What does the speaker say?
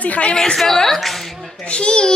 Ga je mee zwemmen?